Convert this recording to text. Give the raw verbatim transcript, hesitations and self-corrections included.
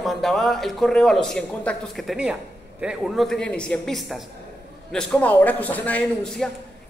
Mandaba el correo a los cien contactos que tenía. Uno no tenía ni cien vistas. No es como ahora que usted hace una denuncia.